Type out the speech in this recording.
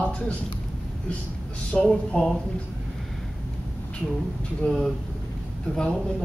Artist is so important to the development.